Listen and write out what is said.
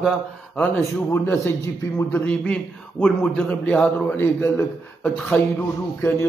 رانا نشوفوا الناس تجيب في مدربين، والمدرب اللي هضروا عليه قال لك تخيلوا لو كان.